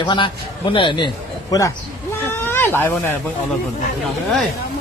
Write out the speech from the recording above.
พะนะ เบิ่งได้นี่ พุ่นน่ะ หลายหลาย เบิ่งได้ เบิ่งเอารถพุ่น พี่น้องเอ้ย